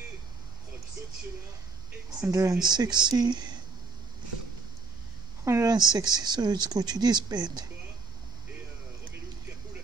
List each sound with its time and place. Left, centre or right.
2.2 s speech: right
2.7 s speech: right
5.4 s a woman's voice: right
5.7 s speech: right